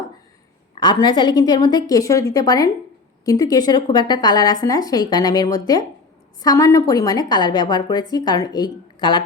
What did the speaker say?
আপনারা চাইলে কিন্তু এর মধ্যে কেশর দিতে পারেন, কিন্তু কেশরে খুব একটা কালার আসে না, সেই কারণে আমি এর মধ্যে সামান্য পরিমাণে কালার ব্যবহার করেছি, কারণ এই কালার।